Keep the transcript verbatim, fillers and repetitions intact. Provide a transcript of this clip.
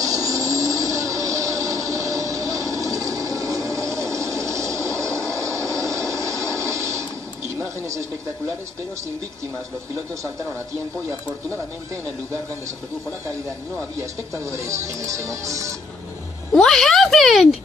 Imágenes espectaculares, pero sin víctimas. Los pilotos saltaron a tiempo y afortunadamente en el lugar donde se produjo la caída no había espectadores en ese momento. What happened?